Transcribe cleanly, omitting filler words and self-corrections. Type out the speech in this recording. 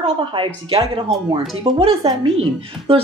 All the hypes, you gotta get a home warranty, but what does that mean? There's